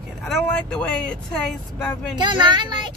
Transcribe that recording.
I don't like the way it tastes, but I've been drinking it.